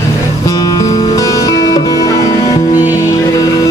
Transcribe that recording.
(no speech)